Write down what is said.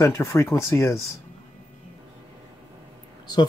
Center frequency is. So if